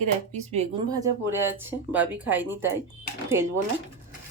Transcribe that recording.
এক পিস বেগুন ভাজা পড়ে আছে, বাবি খায়নি তাই ফেলবো না।